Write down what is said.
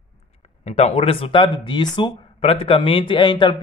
Então, o resultado disso, praticamente, é a entalpia.